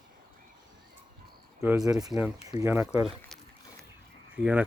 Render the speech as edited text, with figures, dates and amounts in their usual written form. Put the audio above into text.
Gözleri filan, şu yanaklar, şu yanak.